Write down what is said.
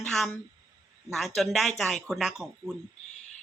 ทำ นะจนได้ใจคนรักของคุณ